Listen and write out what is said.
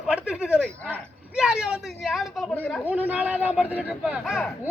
படுத்துக்கிட்டு இருக்கிறேன். நீ யாரையா வந்து இங்க யாரத்துல படுக்கிற? 3 நாளா தான் படுத்துக்கிட்டு இருப்பேன்.